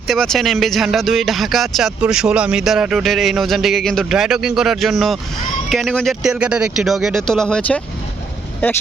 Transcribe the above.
দেখতে পাচ্ছেন এমবি ঝান্ডা 2 ঢাকা চাঁদপুর 16 মিদারহাট রুটের এই নৌযানটিকে কিন্তু ড্রাই ডকিং করার জন্য কেরানীগঞ্জের তেলঘাটের একটি ডগেটে তোলা হয়েছে।